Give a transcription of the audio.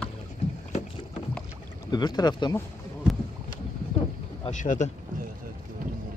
Öbür tarafta mı? Aşağıda. Evet, gördüm.